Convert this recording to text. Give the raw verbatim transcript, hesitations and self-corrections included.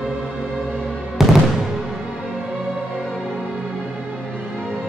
(no speech)